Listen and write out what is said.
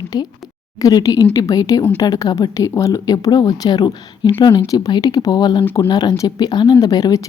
అంటే సెక్యూరిటీ ఇంటి బయటే ఉంటాడు కాబట్టి వాళ్ళు ఎప్పుడో వచ్చారు, ఇంట్లో నుంచి బయటికి పోవాలనుకున్నారు అని చెప్పి ఆనంద భైరవి.